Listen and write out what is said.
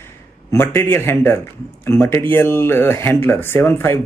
Material handler 75.